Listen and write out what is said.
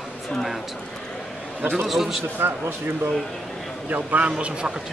formaat. Was dat overigens de vraag, was Jumbo, jouw baan was een vacature?